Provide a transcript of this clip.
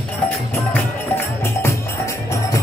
(no speech)